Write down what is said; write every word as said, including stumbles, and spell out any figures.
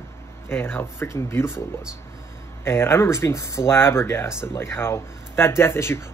and how freaking beautiful it was. And I remember just being flabbergasted, like how that death issue.